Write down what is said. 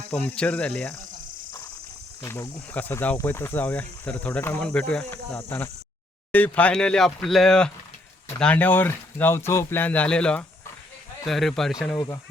Puncture झाली आहे. तर बघू कसं जाऊ होय तसं जाऊया. तर थोड्या टायमान भेटूया जाताना. फायनली आपल्या दांड्यावर जाऊचो प्लॅन झालेलो. तर परशान बघा.